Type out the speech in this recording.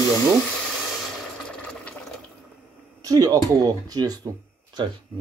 Czyli około 33